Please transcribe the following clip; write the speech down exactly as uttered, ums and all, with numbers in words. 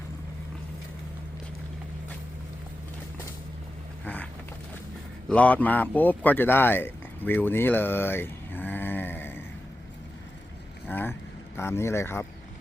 อ่ะ ลอดมาปุ๊บก็จะได้วิวนี้เลยอ่า นะตามนี้เลยครับ